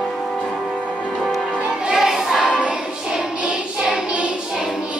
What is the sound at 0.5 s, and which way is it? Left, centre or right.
Music, centre.